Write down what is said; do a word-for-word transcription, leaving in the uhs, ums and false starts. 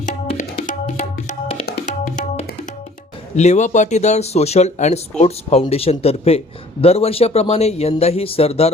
Leuva Patidar social and sports फाउंडेशनतर्फे दरवर्षाप्रमाणे यंदाही सरदार.